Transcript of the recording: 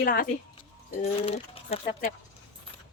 ลาสิ เออแซ่บแซ่บแซ่บ.